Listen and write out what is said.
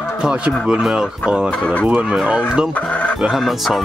Ta ki bu bölmeyi alana kadar. Bu bölmeyi aldım ve hemen salmaya.